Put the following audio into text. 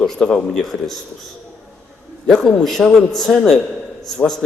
Kosztował mnie Chrystus? Jaką musiałem cenę z własnej